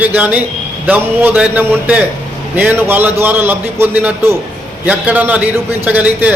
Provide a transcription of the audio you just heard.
కానీ దమ్ము ధైర్యం ఉంటే నేను వాళ్ళ ద్వారా లబ్ధి పొందినట్టు ఎక్కడన్నా నిరూపించగలిగితే.